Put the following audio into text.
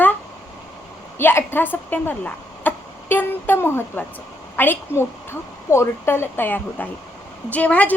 या 18 सप्टेंबरला अत्यंत महत्त्वाचं आणि एक मोठं पोर्टल तयार होत आहे. जेव्हा.